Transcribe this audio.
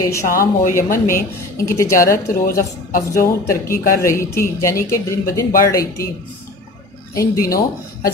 शाम और यमन में इनकी तिजारत रोज़ अफ़ज़ूं तरक्की कर रही थी, यानी कि दिन ब दिन बढ़ रही थी। इन दिनों।